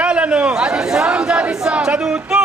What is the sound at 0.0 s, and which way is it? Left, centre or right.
Chatter, centre.